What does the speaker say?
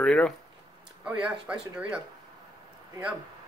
Dorito? Oh yeah, spicy Dorito. Yum.